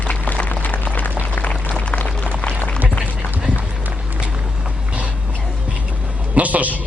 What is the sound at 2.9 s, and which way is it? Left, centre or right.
Run, left.